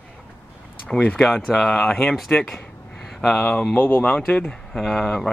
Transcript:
We've got a Hamstick mobile mounted.